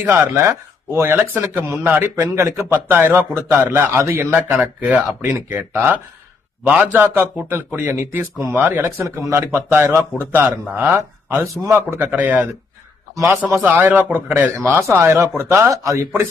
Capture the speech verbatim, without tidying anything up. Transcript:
பீகார்ல ஓ எலெக்ஷனுக்கு முன்னாடி பெண்களுக்கு பத்தாயிரம் ரூபாய் கொடுத்தாருல, அது என்ன கணக்கு அப்படின்னு கேட்டா, பாஜக கூட்டக்கூடிய நிதிஷ்குமார் எலெக்ஷனுக்கு முன்னாடி பத்தாயிரம் ரூபாய் கொடுத்தாருன்னா அது சும்மா கொடுக்க கிடையாது. மாசம் மாசம் ஆயிரம் ரூபாய் கொடுக்க கிடையாது. மாசம் ஆயிரம் ரூபாய் கொடுத்தா அது எப்படி?